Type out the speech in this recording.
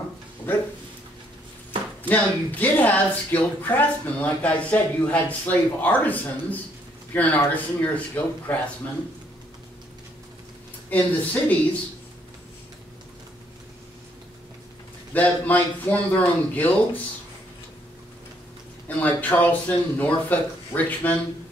We're good? Now, you did have skilled craftsmen. Like I said, you had slave artisans. If you're an artisan, you're a skilled craftsman. In the cities that might form their own guilds, in like Charleston, Norfolk, Richmond.